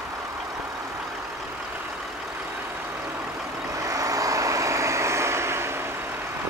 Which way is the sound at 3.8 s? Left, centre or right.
Right.